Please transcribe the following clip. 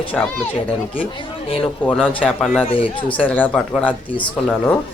చేపలు చేయడానికి. నేను కోనం చేప అన్నది చూసారు కదా పట్టుకొని అది తీసుకున్నాను.